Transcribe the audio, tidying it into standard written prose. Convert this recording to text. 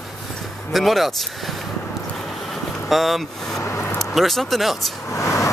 Then what else? There was something else.